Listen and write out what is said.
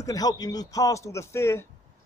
Can help you move past all the fear.